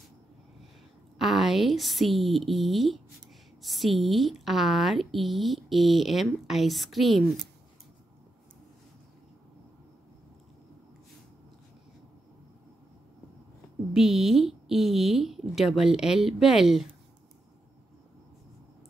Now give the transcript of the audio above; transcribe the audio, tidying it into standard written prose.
ICE CREAM ice cream. BELL bell.